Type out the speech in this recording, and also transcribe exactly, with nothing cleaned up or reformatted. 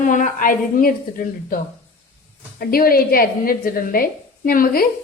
മോണ അരിഞ്ഞെടുത്തിട്ടുണ്ട് കേട്ടോ. അടിപൊളിയായിട്ട് അരിഞ്ഞെടുത്തിട്ടുണ്ട്. നമുക്ക്.